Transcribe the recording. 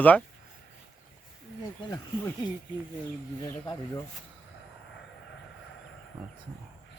যায়। আচ্ছা।